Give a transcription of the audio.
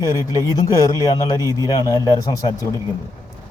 കയറിയിട്ടില്ല, ഇതും കയറില്ല എന്നുള്ള രീതിയിലാണ് എല്ലാവരും സംസാരിച്ചുകൊണ്ടിരിക്കുന്നത്.